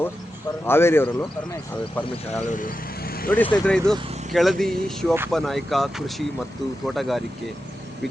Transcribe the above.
ಹಾವೇರಿ ಅವರಲ್ವ? ಪರಮೇಶ್ ಹಾವೇರಿ. ನೋಡಿ ಸ್ನೇಹಿತರೆ, ಇದು ಕೆಳದಿ ಶಿವಪ್ಪ ನಾಯಕ ಕೃಷಿ ಮತ್ತು ತೋಟಗಾರಿಕೆ.